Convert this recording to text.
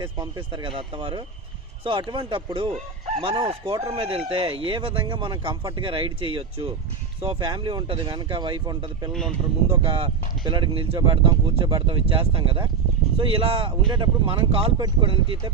పంపిస్తారు కదా అత్తవారు. సో అటువంటప్పుడు మనం స్కూటర్ మీద వెళ్తే ఏ విధంగా మనం కంఫర్ట్గా రైడ్ చేయొచ్చు. సో ఫ్యామిలీ ఉంటుంది, వెనక వైఫ్ ఉంటుంది, పిల్లలు ఉంటారు, ముందు ఒక పిల్లడికి నిల్చోబెడతాం, కూర్చోబెడతాం, ఇది చేస్తాం కదా. సో ఇలా ఉండేటప్పుడు మనం కాలు పెట్టుకోవడానికి అయితే.